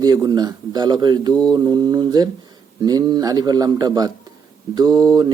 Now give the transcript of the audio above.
দিয়ে গুন্না, দাল পেশ দু, নুন নুন জের নিন, আলিফ লামটা বাদ, দু।